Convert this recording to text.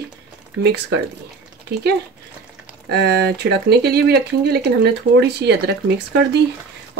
Mix कर दी, ठीक है। छिड़कने के लिए भी रखेंगे, लेकिन हमने थोड़ी सी अदरक मिक्स कर दी।